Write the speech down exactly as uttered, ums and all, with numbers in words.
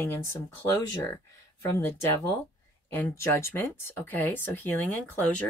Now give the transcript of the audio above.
And some closure from the devil and judgment. Okay, so healing and closure.